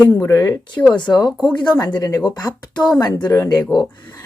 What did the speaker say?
미생물을 키워서 고기도 만들어내고 밥도 만들어내고.